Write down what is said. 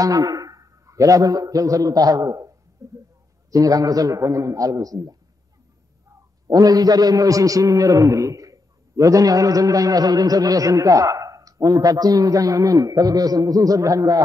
별의별 별소리를 다 하고 지내간 것을 본인은 알고 있습니다. 오늘 이 자리에 모이신 시민 여러분들이 여전히 어느 정당에 와서 이런 소리를 했으니까 오늘 박정희 의장이 오면 거기에 대해서 무슨 소리를 하는가.